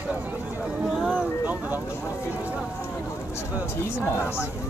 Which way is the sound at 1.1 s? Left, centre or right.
Centre.